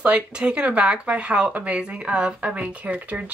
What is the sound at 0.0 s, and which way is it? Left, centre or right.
Speech, right.